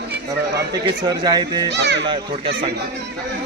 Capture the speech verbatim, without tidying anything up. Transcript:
तर रामटेके सर जे आहे ते आपल्याला थोडक्यात सांगतील.